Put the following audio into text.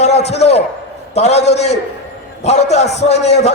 যারা ছিল তারা যদি ভারতে আশ্রয় নিয়ে থাকে।